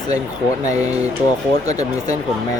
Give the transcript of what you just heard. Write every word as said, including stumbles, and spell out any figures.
เส้นโค้ดในตัวโค้ดก็จะมีเส้นขนแมว